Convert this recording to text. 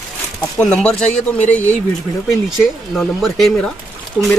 आपको नंबर चाहिए तो मेरे यही वीडियो पे नीचे नंबर है मेरा, तो मेरे।